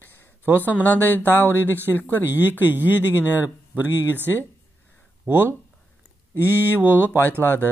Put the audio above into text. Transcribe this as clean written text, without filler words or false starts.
Сосын мынандай тағы бір ерекшелік бар. Екі е деген әріп бірге келсе, ол и болып айтылады.